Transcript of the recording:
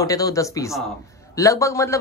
छोटे तो 10 पीस। हाँ। लगभग मतलब।